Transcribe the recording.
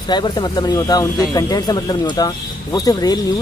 Subscriber से मतलब नहीं होता, उनके कंटेंट से मतलब नहीं होता, वो सिर्फ रियल न्यूज़।